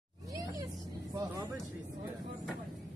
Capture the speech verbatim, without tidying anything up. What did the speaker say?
Nie jest śliskie. To ma być śliskie.